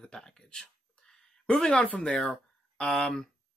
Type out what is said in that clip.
The package. Moving on from there,